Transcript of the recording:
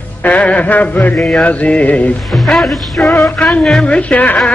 Aha Bulyazid, ar ssuq nemsa.